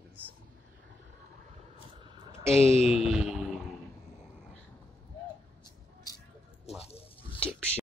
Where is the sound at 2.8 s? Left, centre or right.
Centre.